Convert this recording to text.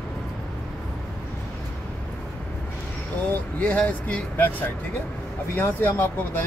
तो ये है इसकी बैक साइड, ठीक है। अभी यहाँ से हम आपको बताएं।